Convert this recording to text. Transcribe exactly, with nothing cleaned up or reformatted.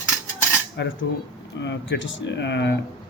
আর একটু কেটে।